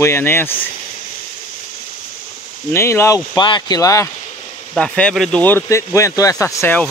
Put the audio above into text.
Goianense. Nem lá o parque lá da Febre do Ouro aguentou essa selva.